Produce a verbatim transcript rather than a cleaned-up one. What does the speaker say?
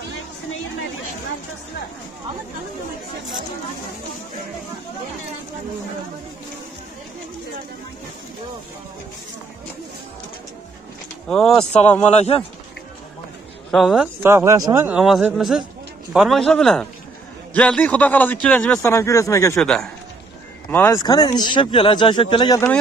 Assalomu alaykum. Sog'lik, sog'lik yaxshimi? Omon etmisiz? Bormang shu bilan. Geldik, xudo xohlasa ikkilanchi mesdan ham ko'rasizmi aka shu yerda. Maladiz, qani ish ishlab kel, ajoyib ishlab kel, keldimi?